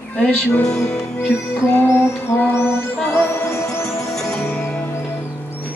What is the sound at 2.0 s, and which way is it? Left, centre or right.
Music, left.